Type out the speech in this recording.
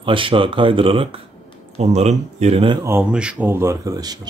Aşağı kaydırarak onların yerine almış oldu arkadaşlar.